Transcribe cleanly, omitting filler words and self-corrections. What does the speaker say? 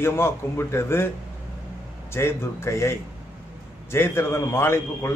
அதிகமாக கும்பிட்டது ஜெயதுர்க்கையை. ஜெயத்ரதன் மாலைப்பு.